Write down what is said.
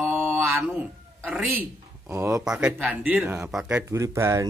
Anu, eri. Oh, pakai bandir. Nah, pakai duri.